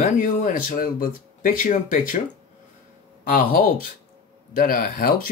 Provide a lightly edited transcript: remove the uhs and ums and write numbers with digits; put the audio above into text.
Menu, and it's a little bit picture in picture. I hope that I helped.